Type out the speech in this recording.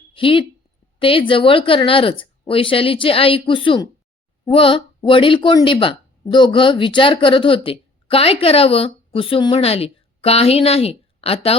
ही ते जवळ करणारच. वैशालीची आई कुसुम व वडील कोंडीबा दोघं विचार करत होते. काय करावं? कुसुम म्हणाली, काही नाही. आता.